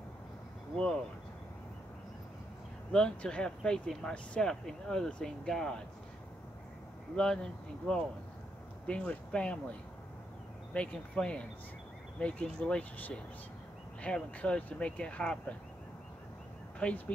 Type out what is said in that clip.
World. Learn to have faith in myself and others and God. Learning and growing. Being with family. Making friends. Making relationships. Having courage to make it happen. Praise be.